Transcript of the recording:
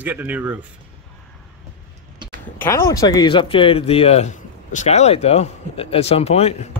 Getting a new roof. Kind of looks like he's updated the skylight though at some point.